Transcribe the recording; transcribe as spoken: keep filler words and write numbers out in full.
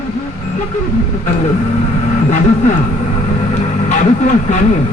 কি করে ধরতে পারলে? দাদিমা, আমি তোমার স্বামী।